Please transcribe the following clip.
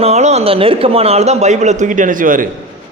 அந்த நெருக்கமான ஆள் தான் பைபிளை தூக்கிட்டு என்ன செய்வார்?